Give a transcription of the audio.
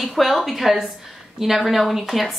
ZzzQuil, because you never know when you can't